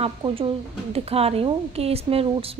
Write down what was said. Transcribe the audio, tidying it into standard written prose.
आपको जो दिखा रही हूँ कि इसमें रूट्स।